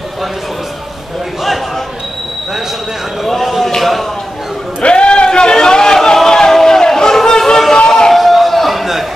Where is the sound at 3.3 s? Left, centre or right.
Centre.